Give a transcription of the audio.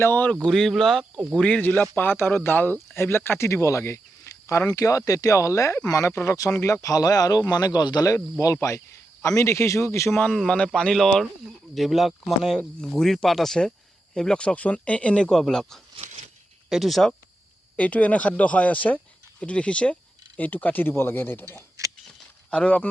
পানীলাওৰ গুৰিবিলাক, গুৰিৰ যিবিলাক পাত আৰু ডাল, সেইবিলাক কাটি দিব লাগে। কাৰণ কিয়? তেতিয়াহ'লে মানে প্ৰডাকশ্যনবিলাক ভাল হয় আৰু মানে গছডালে বল পায়। আমি দেখিছোঁ কিছুমান মানে পানীলাওৰ যিবিলাক মানে গুৰিৰ পাত আছে, সেইবিলাক চাওকচোন, এই এনেকুৱাবিলাক। এইটো চাওক, এইটো এনে খাদ্য খাই আছে, এইটো দেখিছে, এইটো কাটি দিব লাগে এনেদৰে। আৰু আপোনাৰ।